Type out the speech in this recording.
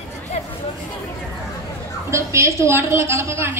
ఇప్పుడు పేస్ట్ వాటర్లో కలపగానే.